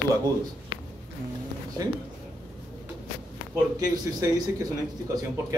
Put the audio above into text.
Subagudos. ¿Sí? Porque si usted dice que es una intoxicación, ¿por qué?